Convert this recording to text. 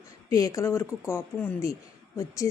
పీకల వరకు కోపం ఉంది. వచ్చే.